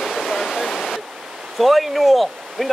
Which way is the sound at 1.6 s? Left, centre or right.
Centre.